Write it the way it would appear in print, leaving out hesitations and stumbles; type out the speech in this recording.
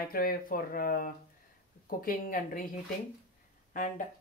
Microwave for cooking and reheating. And